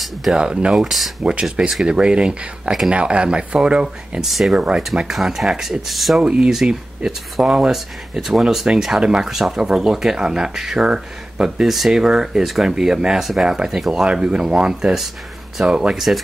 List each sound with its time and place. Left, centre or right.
0.3 s speech: right
4.2 s speech: centre
6.2 s speech: right
11.6 s speech: centre
14.0 s speech: centre